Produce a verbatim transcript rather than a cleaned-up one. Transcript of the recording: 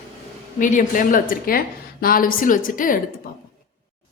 Medium ஃப்ளேமில் வச்சுருக்கேன். நாலு விசில் வச்சுட்டு எடுத்து பார்ப்போம்.